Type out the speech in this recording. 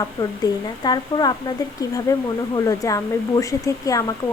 Upload দিই না। তারপরও আপনাদের কিভাবে মনে হলো যে আমি বসে থেকে আমাকে